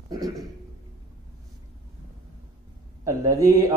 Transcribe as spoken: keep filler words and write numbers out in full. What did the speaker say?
الذي.